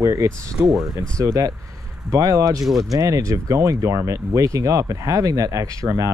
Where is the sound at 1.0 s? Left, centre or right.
Right.